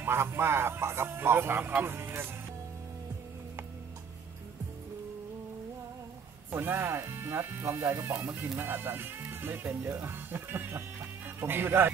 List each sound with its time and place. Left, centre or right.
0.0 s speech: right
6.5 s speech: right